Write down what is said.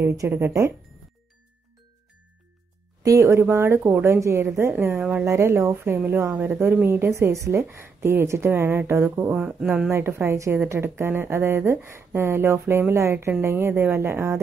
വേവിച്ചെടുക്കട്ടെ. തീ ഒരുപാട് കൂടുകയും ചെയ്യരുത്, വളരെ ലോ ഫ്ലെയിമിലും ആവരുത്. ഒരു മീഡിയം സൈസിൽ തീ വെച്ചിട്ട് വേണം കേട്ടോ അത് നന്നായിട്ട് ഫ്രൈ ചെയ്തിട്ടെടുക്കാൻ. അതായത് ലോ ഫ്ലെയിമിലായിട്ടുണ്ടെങ്കിൽ അത് വല്ലാതെ